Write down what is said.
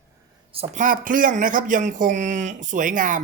สภาพเครื่องนะครับยังคงสวยงาม